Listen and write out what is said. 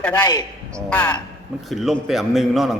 ก็ได้ อ๋อ ค่ะ มันขึ้นลงแต้มหนึ่งเนาะน้อง